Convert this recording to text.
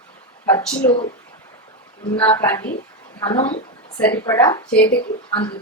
ఖర్చులు ఉన్నా కానీ ధనం సరిపడా చేతికి అందుతుంది.